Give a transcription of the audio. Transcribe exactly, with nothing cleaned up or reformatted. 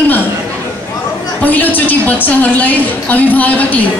पहिलोचोटि बच्चाहरूलाई अभिभावकले।